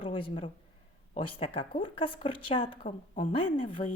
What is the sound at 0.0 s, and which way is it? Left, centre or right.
A woman's voice, left.